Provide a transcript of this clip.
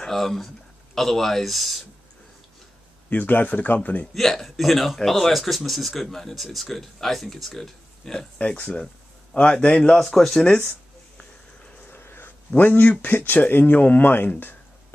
Otherwise, he was glad for the company. Yeah, you know. Otherwise, Christmas is good, man. It's good. I think it's good. Yeah. Excellent. All right, Daine, last question is, when you picture in your mind